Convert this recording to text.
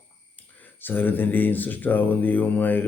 സകലത്തിന്റെയും സൃഷ്ടാവും ദൈവവുമായ.